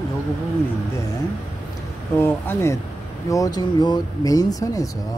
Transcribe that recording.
요거 부분인데, 요 안에 요 지금 요 메인선에서.